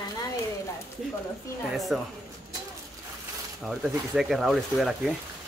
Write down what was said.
La nave de las golosinas. Eso. Ahorita sí quisiera que Raúl estuviera aquí, ¿eh?